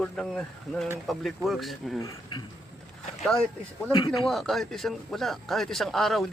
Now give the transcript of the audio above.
Ng Public Works. Kahit walang ginawa, kahit isang araw.